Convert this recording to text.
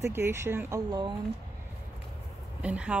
Investigation alone and how.